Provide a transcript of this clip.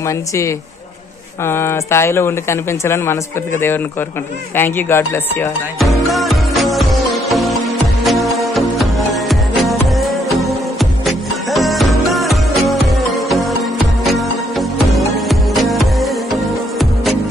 మంచి స్థాయిలో ఉండి కనిపించాలని మనస్ఫూర్తిగా దేవుడిని కోరుకుంటున్నాను. Thank you, God bless you all.